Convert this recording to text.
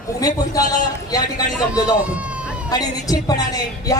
भूमिपूजनाला या ठिकाणी जमलेलो आहोत आणि निश्चितपणाने या.